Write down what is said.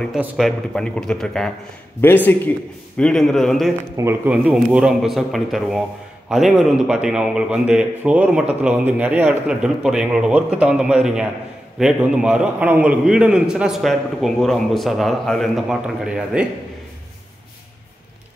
தான் square feet பண்ணி கொடுத்துட்ருக்கேன். பேசிக் வீடுங்கிறது வந்து உங்களுக்கு வந்து 9 ரூபா 50 பைசா பண்ணி தருவோம். அதே மாதிரி வந்து பார்த்திங்கன்னா உங்களுக்கு வந்து ஃப்ளோர் மட்டத்தில் வந்து நிறையா இடத்துல ட்ரில் போடுறோம். எங்களோட ஒர்க்கு தகுந்த மாதிரிங்க ரேட் வந்து மாறும். ஆனால் உங்களுக்கு வீடுன்னு இருந்துச்சுன்னா ஸ்கொயர் ஃபீட்டுக்கு 9 ரூபா 50 பைசா தான், அதில் எந்த மாற்றம் கிடையாது.